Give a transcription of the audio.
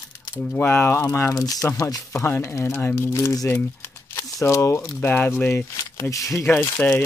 Wow, I'm having so much fun and I'm losing so badly. Make sure you guys stay.